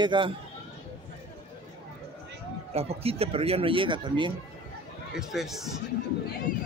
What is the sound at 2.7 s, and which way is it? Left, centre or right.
Speech, right.